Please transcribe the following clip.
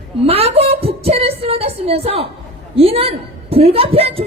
마구 국채를 쓸어다 쓰면서 이는 불가피한.